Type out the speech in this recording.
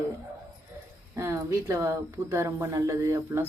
வீட்டில் பூத்தா ரொம்ப நல்லது அப்படிலாம்.